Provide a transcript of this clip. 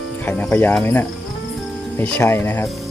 ไข่นางพญาไหมนะ่ะ ไม่ใช่นะครับ